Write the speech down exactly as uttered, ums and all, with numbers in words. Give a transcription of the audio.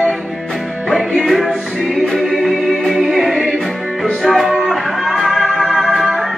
When you see it so high.